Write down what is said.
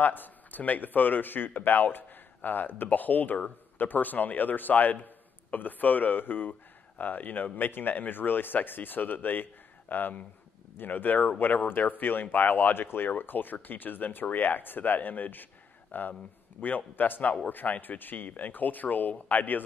Not to make the photo shoot about the beholder, the person on the other side of the photo who, making that image really sexy so that they, whatever they're feeling biologically or what culture teaches them to react to that image. That's not what we're trying to achieve. And cultural ideas